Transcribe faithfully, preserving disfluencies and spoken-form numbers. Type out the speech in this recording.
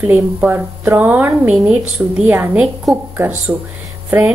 Flame પર ત્રણ minute સુધી આને કૂક કરશું. ફ્રેન્ડ.